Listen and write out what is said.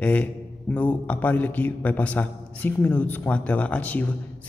O meu aparelho aqui vai passar 5 minutos com a tela ativa.